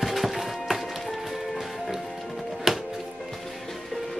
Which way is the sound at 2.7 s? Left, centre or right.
Centre.